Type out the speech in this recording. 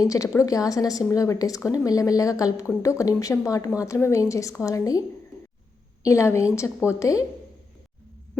వేయించేటప్పుడు gas అన్న సిమ్లో పెట్టేసుకొని మెల్లమెల్లగా కలుపుకుంటూ ఒక నిమిషం పాటు మాత్రమే వేయించేసుకోవాలండి. ఇలా వేయించకపోతే.